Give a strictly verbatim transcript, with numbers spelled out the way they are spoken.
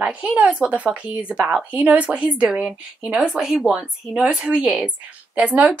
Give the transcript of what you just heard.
Like, he knows what the fuck he is about. He knows what he's doing. He knows what he wants. He knows who he is. There's no